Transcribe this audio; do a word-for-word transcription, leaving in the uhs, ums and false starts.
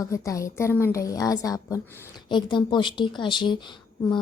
स्वागत आहे. तर मंडळी, आज आपण एकदम पौष्टिक अशी म.